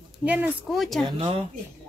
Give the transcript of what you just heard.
Ya no escucha. Ya no.